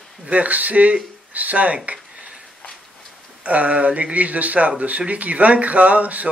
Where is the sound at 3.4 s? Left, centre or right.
Right.